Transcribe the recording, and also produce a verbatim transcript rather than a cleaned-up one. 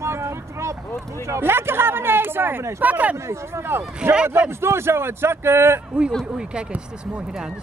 Lekker Ebenezer! Pak hem! Jawad, loop eens door, Jawad. Zakken. Oei, oei, oei, kijk eens, het is mooi gedaan.